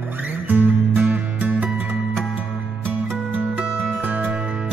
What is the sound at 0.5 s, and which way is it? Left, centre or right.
Music, right.